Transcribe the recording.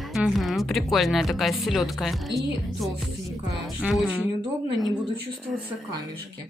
Угу, прикольная такая селедка. И толстенькая, что очень удобно, не буду чувствоваться камешки.